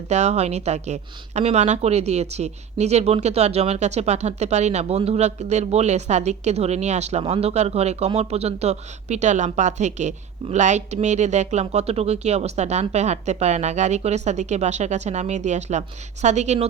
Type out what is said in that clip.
দেওয়া হয়নি তাকে। আমি মানা করে দিয়েছি। নিজের বোনকে তো আর জমের কাছে পাঠাতে পারি না। বন্ধুরাদের বলে সাদিককে ধরে নিয়ে আসলাম। অন্ধকার ঘরে কোমর পর্যন্ত পিটালাম পা থেকে। লাইট মেরে দেখলাম কতটুকু কী অবস্থা, ডান পায়ে হাঁটতে পারে না। গাড়ি করে সাদিককে বাসার কাছে নামিয়ে দিয়ে আসলাম। সাদিকের।